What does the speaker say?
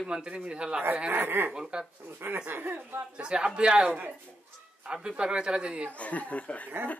मंत्री मिनिस्टर लाते हैं ना बोलकर, जैसे आप भी आए हो, आप भी पकड़ के चले जाइए।